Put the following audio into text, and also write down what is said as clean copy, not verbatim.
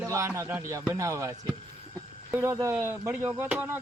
જો આના ગાંઠિયા બનાવવા છે. તો બળિયો ગોતવાનો.